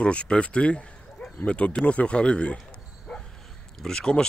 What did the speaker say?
Πέφτει με τον Τίνο Θεοχαρίδη. Βρισκόμαστε.